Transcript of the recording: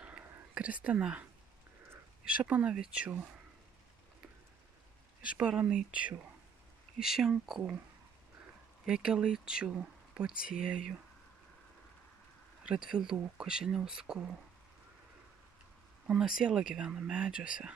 Kristina. Iš Apanavičių, iš Baranaičių, iš Jankų, Jakelaičių, Pociejų, Radvilų, Koženiauskų. Mano siela gyvena medžiuose.